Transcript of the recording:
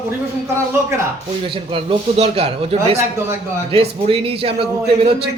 পরিবেশন করার লোকেরা, পরিবেশন করার লোক তো দরকার, ওই জন্য ড্রেস পরিয়ে নিয়েছি, আমরা ঘুরতে বেরোচ্ছি।